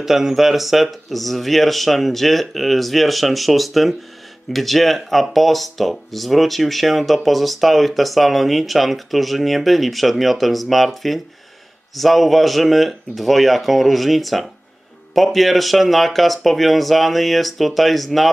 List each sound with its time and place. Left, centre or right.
0.0 s speech: centre